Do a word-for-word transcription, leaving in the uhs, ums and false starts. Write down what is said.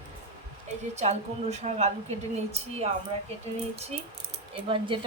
এই যে চাল কুমড়ো শাক, আলু কেটে নিয়েছি, আমরা কেটে নিয়েছি। এবার যেটা।